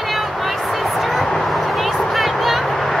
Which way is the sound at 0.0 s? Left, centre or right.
Centre.